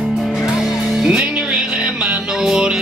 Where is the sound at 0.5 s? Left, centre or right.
Centre.